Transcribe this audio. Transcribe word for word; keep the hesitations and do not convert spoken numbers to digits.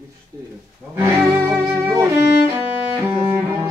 Ich verstehe.